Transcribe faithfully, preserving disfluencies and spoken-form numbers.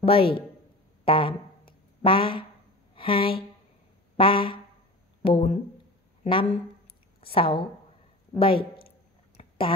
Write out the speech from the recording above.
bảy, tám, ba, hai, ba, bốn, năm, sáu, bảy, tám.